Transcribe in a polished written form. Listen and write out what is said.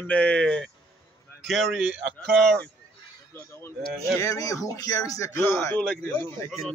Carry a car. Carry, who carries a car? Do like this. Do. I can.